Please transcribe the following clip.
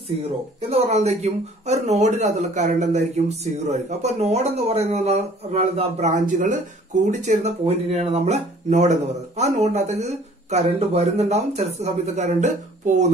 0 എന്ന് പറഞ്ഞാൽ എന്തായിരിക്കും? ഒരു നോഡിനകത്തുള്ള കറണ്ട് എന്തായിരിക്കും? 0 ആയിരിക്കും. അപ്പൊ നോഡ് എന്ന് പറയുന്നത് പറഞ്ഞാൽ എന്താ? ബ്രാഞ്ചുകൾ കൂടിച്ചേരുന്ന പോയിന്റിനെയാണ് നമ്മൾ നോഡ് എന്ന് പറയുന്നത്. ആ നോഡിനകത്തേക്ക് കറണ്ട് വരുന്നുണ്ടാവും, ചില സമയത്ത് കറണ്ട് പോകുന്നു.